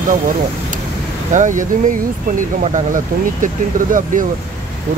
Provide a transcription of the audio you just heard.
தான் வரும். ஏன்னா எதுவுமே யூஸ் பண்ணியிருக்க மாட்டாங்கல்ல. 98ன்றது அப்படியே ஒரு